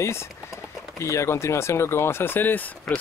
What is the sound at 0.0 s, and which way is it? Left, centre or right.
Speech, left.